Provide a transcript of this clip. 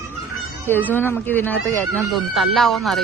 യേസുവിനെ നമുക്ക് ഇതിനകത്ത് കയറ്റണം തോന്നുന്നു, തല്ലാവോന്നറിയില്ല.